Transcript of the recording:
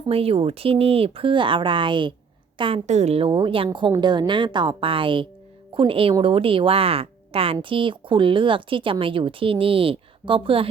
มาอยู่ที่นี่เพื่ออะไร การตื่นรู้ยังคงเดินหน้าต่อไป คุณเองรู้ดีว่าการที่คุณเลือกที่จะมาอยู่ที่นี่ ก็เพื่อ